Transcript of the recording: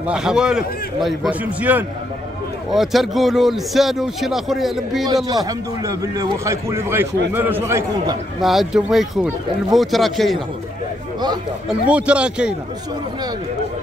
الله أحوالك؟ الله يبارك. كلشي مزيان. وتنقولوا لسانه وشي الآخر يعلم بينا الله. الحمد لله بالله، واخا يكون اللي بغا يكون، مالوش بغا يكون كاع. ما عنده ما يكون، الموت راه كاينه. الموت راه كاينه. نسولو حنا عليه.